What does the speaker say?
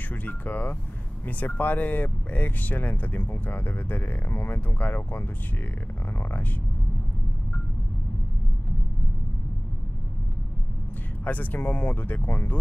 Ușurică, mi se pare excelentă din punctul meu de vedere în momentul în care o conduci în oraș. Hai să schimbăm modul de condus.